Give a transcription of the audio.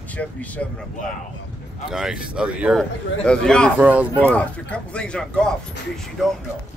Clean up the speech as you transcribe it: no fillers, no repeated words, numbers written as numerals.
77. I'm Wow. Nice. That was a year before I was born. Golf. There's a couple things on golf in case you don't know.